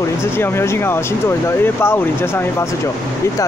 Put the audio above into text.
504基隆票信号，新左营的1850加上1849，一达。